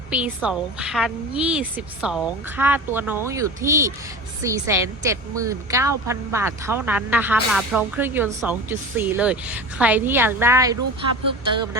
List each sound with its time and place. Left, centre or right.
0.1 s a woman's voice: centre